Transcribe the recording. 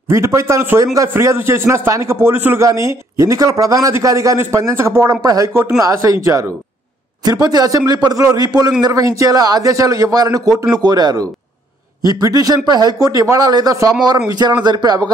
వీటిపై తాను స్వయంగా ఫిర్యాదు చేసిన స్థానిక పోలీసులు గాని ఎన్నికల ప్రధానాధికారి గాని స్పందించకపోవడంపై హైకోర్టును ఆశ్రయించారు. తిరుపతి అసెంబ్లీ పరిధిలో రీపోలింగ్ నిర్వహించేలా ఆదేశాలు ఇవ్వాలని కోర్టును కోరారు. ఈ పిటిషన్పై హైకోర్టు ఇవాళ లేదా సోమవారం విచారణ జరిపే అవకాశం.